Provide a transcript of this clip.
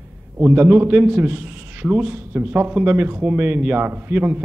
און דערנאכדעם צום שלוס, צום סוף פון דער מלחמה אין יאר.